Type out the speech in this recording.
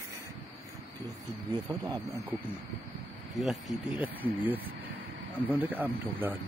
Die restlichen Videos heute Abend angucken. Die restlichen Videos am Sonntagabend hochladen.